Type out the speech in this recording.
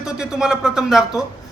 ते तुम्हाला प्रथम दाखवतो.